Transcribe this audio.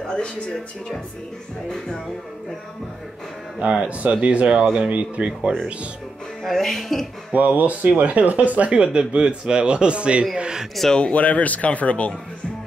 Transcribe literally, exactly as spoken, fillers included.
The other shoes are too dressy. I didn't know. Like, All right, so these are all gonna be three quarters. Are they? Well, we'll see what it looks like with the boots, but we'll see. Weird. So whatever's comfortable.